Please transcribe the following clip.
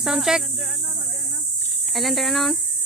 Sound check. Islander ano?